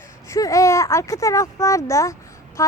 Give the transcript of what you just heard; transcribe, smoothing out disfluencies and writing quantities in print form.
Şu arka taraflarda.